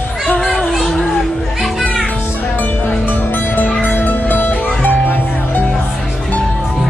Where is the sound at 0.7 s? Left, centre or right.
Centre.